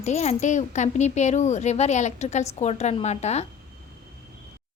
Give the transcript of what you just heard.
అంటే కంపెనీ పేరు river electrical scooter అనమాట.